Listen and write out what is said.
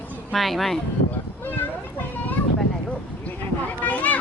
ไม่ไม่ ไปไหนลูก